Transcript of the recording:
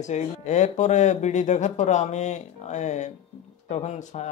এরপরে ভিডিও দেখার পরে আমি তখন।